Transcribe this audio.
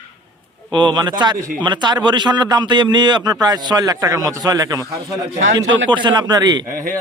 ও মানে 4 ভরি স্বর্ণের দাম তো এমনি আপনার প্রায় 6 লাখ টাকার মতো, 6 লাখের মতো, কিন্তু করছেন আপনারই।